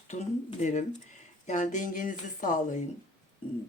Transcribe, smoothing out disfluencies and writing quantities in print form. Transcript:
Tutun derim. Yani dengenizi sağlayın.